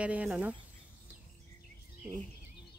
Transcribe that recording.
แน่แล้วเนาะ